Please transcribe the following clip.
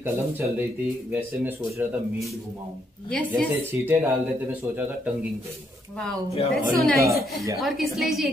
कलम चल रही थी, वैसे मैं सोच रहा था मींड घुमाऊं। जैसे छींटे डाल रहे थे, मैं सोचा था टंगिंग करूं। Wow, that's so nice. और किसले जी।